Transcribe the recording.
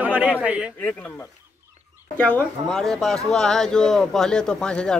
Number एक है ये। एक नंबर। क्या हुआ? हमारे पास हुआ है जो पहले तो 5,000।